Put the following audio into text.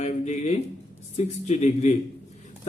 Degree, 60 degree.